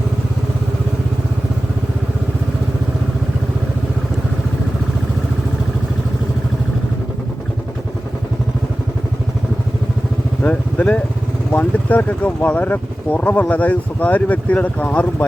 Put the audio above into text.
ഇതിൽ വണ്ടിത്തിരക്കൊക്കെ വളരെ കുറവുള്ള, അതായത് സ്വകാര്യ വ്യക്തികളുടെ കാറും.